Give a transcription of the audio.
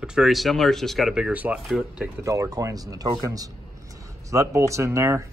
Looks very similar, it's just got a bigger slot to it. Take the dollar coins and the tokens. So that bolts in there.